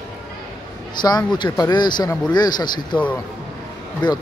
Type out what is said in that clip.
Sándwiches parecen, hamburguesas y todo. Veo.